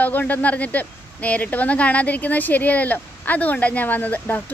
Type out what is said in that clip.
രോഗമുണ്ടെന്നറിഞ്ഞിട്ട് നേരിട്ട് വന്ന് കാണാതിരിക്കുന്നത് ശരിയല്ലല്ലോ, അതുകൊണ്ടാണ് ഞാൻ വന്നത്. ഡോക്ടർ.